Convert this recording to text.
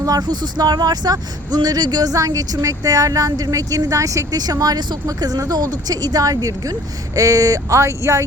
Hususlar varsa bunları gözden geçirmek, değerlendirmek, yeniden şekle şemale sokmak adına da oldukça ideal bir gün. Ay Yay.